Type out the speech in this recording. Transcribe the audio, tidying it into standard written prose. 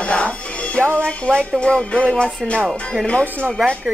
Y'all act like the world really wants to know. You're an emotional wreck or